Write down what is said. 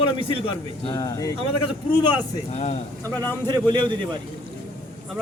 মিছিল করবে। আমাদের কাছে প্রুফ আছে, আমরা নাম ধরে বলেও দিতে পারি। আমরা।